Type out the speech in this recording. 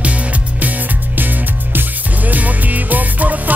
Dime el motivo, por